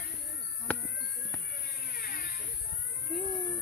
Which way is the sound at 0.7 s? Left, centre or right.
Centre.